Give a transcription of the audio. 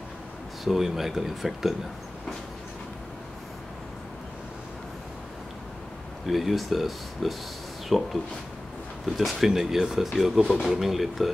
So it might get infected. We will use the swab to just clean the ear first. It will go for grooming later.